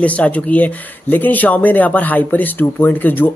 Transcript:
List आ चुकी है, लेकिन Xiaomi ने यहाँ पर HyperOS 2. के जो